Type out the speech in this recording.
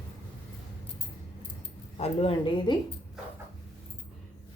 పళ్ళు అండి ఇది.